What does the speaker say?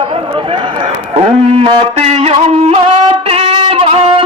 উম্মতি উম্মতি।